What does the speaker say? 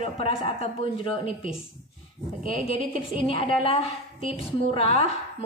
Jeruk peras ataupun jeruk nipis. Oke, jadi tips ini adalah tips murah.